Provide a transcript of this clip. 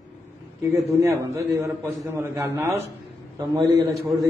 के के दुनियाँ भन्छ, त्यही भएर पछि चाहिँ मलाई गाल नआओस् र मैले यसलाई छोडिदिएँ।